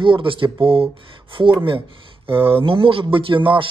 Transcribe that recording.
Твердости, по форме. Но может быть и наш.